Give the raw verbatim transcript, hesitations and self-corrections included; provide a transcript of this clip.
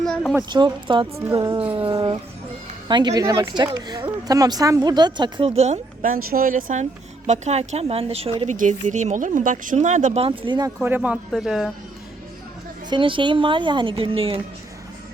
Ama çok tatlı. Hangi birine bakacak? Tamam, sen burada takıldın. Ben şöyle, sen bakarken ben de şöyle bir gezdireyim, olur mu? Bak şunlar da bant Lina, Kore bantları. Senin şeyin var ya hani, günlüğün.